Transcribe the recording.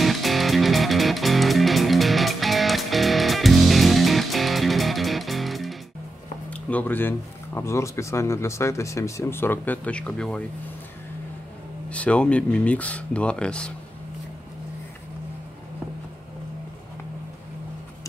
Добрый день. Обзор специально для сайта 7745.by. Xiaomi Mi Mix 2S.